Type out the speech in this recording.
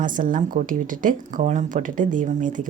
வாசல்லாம் கூட்டி விட்டுட்டு கோலம் போட்டுட்டு தீபம் ஏற்றிக்கலாம்.